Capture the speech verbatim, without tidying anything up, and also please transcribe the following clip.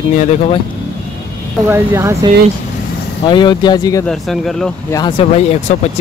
नहीं है देखो भाई। तो भाई यहाँ से अयोध्या जी के दर्शन कर लो। यहाँ से भाई एक सौ पच्चीस।